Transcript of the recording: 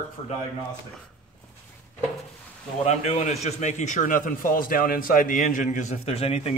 For diagnostic. So what I'm doing is just making sure nothing falls down inside the engine, because if there's anything